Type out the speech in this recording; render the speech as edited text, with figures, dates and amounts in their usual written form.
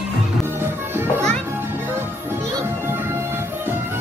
1, 2, 3.